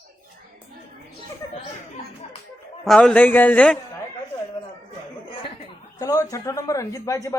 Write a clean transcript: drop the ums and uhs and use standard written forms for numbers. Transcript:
Foul થઈ ગયેલ છે. ચલો, છઠ્ઠો નંબર રણજીતભાઈ છે.